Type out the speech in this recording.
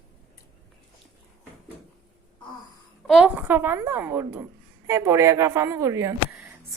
Oh, kafandan vurdun. Hep oraya kafanı vuruyorsun.